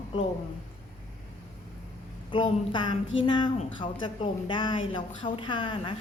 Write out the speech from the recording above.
กลม กลมตามที่หน้าของเขาจะกลมได้แล้วเข้าท่านะคะ